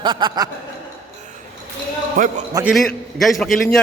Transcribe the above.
Hoy, guys, pakilinya.